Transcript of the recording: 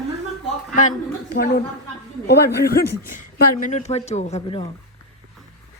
บ้านพ่อนุ่นโอ้บ้านพ่อนุ่นบ้านแม่นุชพ่อโจค่ะพี่น้อง